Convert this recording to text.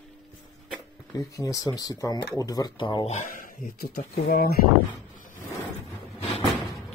Pěkně jsem si tam odvrtal. Je to taková.